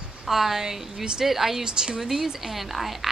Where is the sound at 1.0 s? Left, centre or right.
Right.